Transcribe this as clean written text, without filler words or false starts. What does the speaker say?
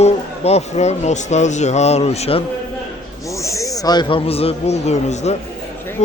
Bafra Nostalji Harun Şen sayfamızı bulduğunuzda.